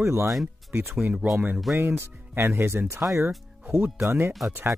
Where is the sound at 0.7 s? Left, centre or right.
Right.